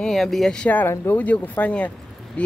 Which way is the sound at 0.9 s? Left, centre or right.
Left.